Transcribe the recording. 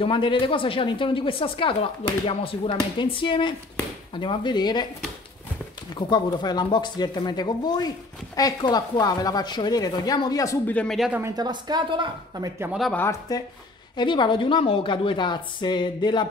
Domanderete cosa c'è all'interno di questa scatola, lo vediamo sicuramente insieme. Andiamo a vedere. Ecco qua, voglio fare l'unbox direttamente con voi. Eccola qua, ve la faccio vedere. Togliamo via subito immediatamente la scatola, la mettiamo da parte e vi parlo di una moka due tazze della